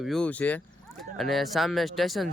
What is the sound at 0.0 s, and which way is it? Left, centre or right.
Speech, centre.